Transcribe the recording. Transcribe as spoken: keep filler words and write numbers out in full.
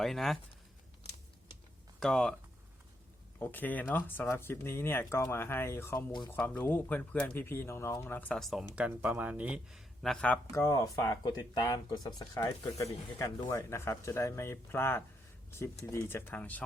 นะ ก็ โอเคเนาะสำหรับคลิปนี้เนี่ยก็มาให้ข้อมูลความรู้เพื่อนๆ พี่ๆ น้องๆ นักสะสมกันประมาณนี้นะครับ ก็ฝากกดติดตามกด subscribe กดกระดิ่งให้กันด้วยนะครับ จะได้ไม่พลาดคลิปดีๆจากทางช่อง